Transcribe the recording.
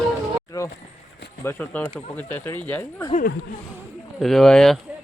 મિત્રો, 200-300 પગથિયા ચડી જાય. તો જો અહીંયા.